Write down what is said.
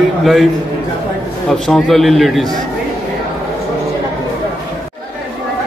Life of Santali ladies.